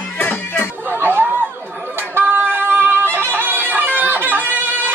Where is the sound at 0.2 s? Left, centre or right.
Left.